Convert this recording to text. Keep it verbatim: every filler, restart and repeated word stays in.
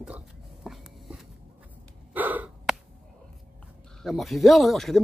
É uma fivela, acho que é de